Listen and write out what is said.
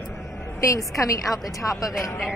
things coming out the top of it there.